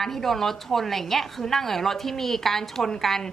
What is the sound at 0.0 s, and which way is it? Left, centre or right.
A woman's voice, centre.